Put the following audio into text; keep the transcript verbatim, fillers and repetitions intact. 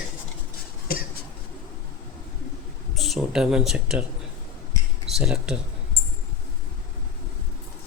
So diamond sector selector.